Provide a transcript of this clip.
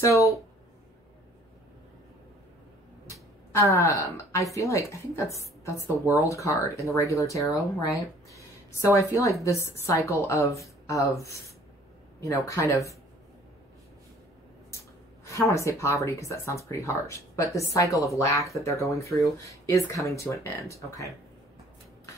So I feel like, I think that's the World card in the regular tarot, right? So I feel like this cycle of, you know, kind of, I don't want to say poverty because that sounds pretty harsh, but this cycle of lack that they're going through is coming to an end. Okay.